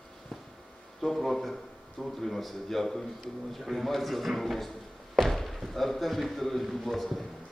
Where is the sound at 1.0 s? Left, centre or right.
Centre.